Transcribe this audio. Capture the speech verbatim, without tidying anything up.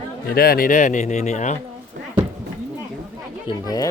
นี่เด้อนี่เด้อนี่นี่นี่เอา กินแท้